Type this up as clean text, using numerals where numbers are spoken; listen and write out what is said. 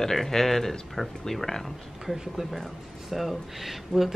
Her head is perfectly round. Perfectly round. So we'll